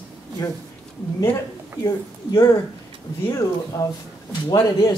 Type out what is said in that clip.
Your view of what it is.